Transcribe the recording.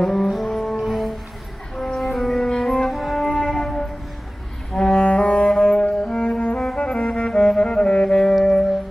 (no speech)